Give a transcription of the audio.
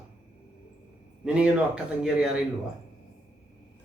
ನಿನಗೇನು ಅಕ್ಕ ತಂಗಿಯರು ಯಾರು ಇಲ್ವಾ?